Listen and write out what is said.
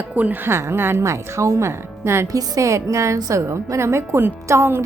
คุณหางานใหม่เข้ามา งานพิเศษงานเสริมมันทำให้คุณจ้อง